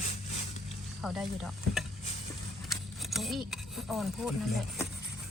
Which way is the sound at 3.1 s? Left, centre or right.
Centre.